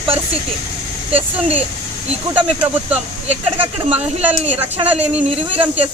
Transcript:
పరిస్థితి తెస్తుంది ఈ కూటమి ప్రభుత్వం. ఎక్కడికక్కడ మహిళల్ని రక్షణ లేని నిర్వీర్యం చేసి.